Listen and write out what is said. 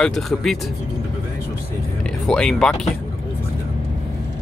Gebied voor één bakje.